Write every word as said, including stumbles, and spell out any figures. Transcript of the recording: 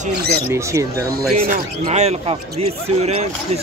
ميتين درهم. الله يسلمك. كاينه معلقه ديال السوران.